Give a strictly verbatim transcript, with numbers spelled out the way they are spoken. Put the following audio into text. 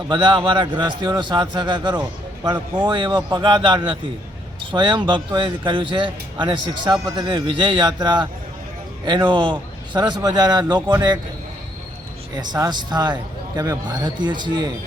બધા અમારા ગ્રહસ્થીઓનો સાથ સહકાર કરો, પણ કોઈ એવો પગારદાર નથી, સ્વયં ભક્તોએ કર્યું છે. અને શિક્ષાપત્રીની વિજય યાત્રા એનો સરસ મજાના લોકોને એક અહેસાસ થાય કે અમે ભારતીય છીએ.